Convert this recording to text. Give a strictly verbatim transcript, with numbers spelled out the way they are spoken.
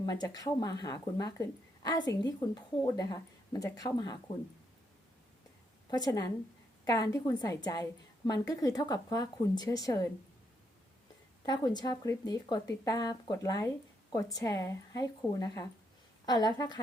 มันจะเข้ามาหาคุณมากขึ้นอ่าสิ่งที่คุณพูดนะคะ มันจะเข้ามาหาคุณ เพราะฉะนั้นการที่คุณใส่ใจ มันก็คือเท่ากับว่าคุณเชื้อเชิญ ถ้าคุณชอบคลิปนี้กดติดตาม กดไลค์ กดแชร์ให้ครูนะคะ เออแล้วถ้าใคร